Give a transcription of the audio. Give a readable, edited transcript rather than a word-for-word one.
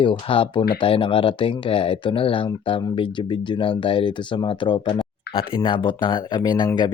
Hapon na tayo nakarating, kaya ito na lang, tam video-video na lang tayo dito sa mga tropa na. At inabot na kami ng gabi.